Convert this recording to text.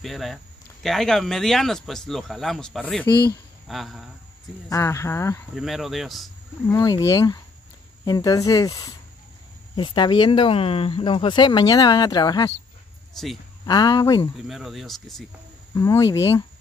Piedra ya. Que haya medianas, pues lo jalamos para arriba. Sí. Ajá. Sí, eso. Ajá. Primero Dios. Muy bien. Entonces, está bien, don José. Mañana van a trabajar. Sí. Ah, bueno. Primero Dios que sí. Muy bien.